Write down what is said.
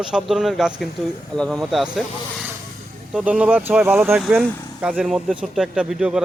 সব ধরনের গাছ কিন্তু আল্লাহর রহমতে আছে। তো ধন্যবাদ, সবাই ভালো থাকবেন। কাজের মধ্যে ছোট্ট একটা ভিডিও করা।